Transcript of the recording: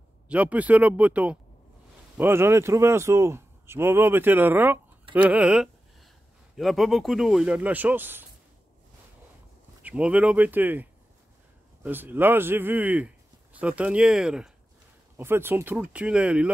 J'appuie sur le bouton. Bon, j'en ai trouvé un seau. Je m'en vais embêter le rat. Il n'a pas beaucoup d'eau, il a de la chance. Je m'en vais l'embêter. Là, j'ai vu sa tanière. En fait, son trou de tunnel. Il